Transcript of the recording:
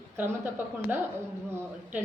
క్రమం తప్పకుండా.